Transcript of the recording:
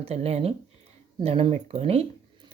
తల్లి అని దండం పెట్టుకొని.